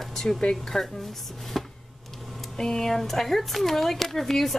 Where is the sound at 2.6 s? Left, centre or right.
Centre.